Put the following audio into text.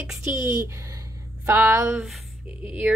65 years.